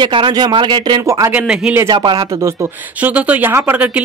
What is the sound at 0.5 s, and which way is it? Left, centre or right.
Speech, right.